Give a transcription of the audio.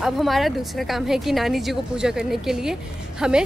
अब हमारा दूसरा काम है कि नानी जी को पूजा करने के लिए हमें।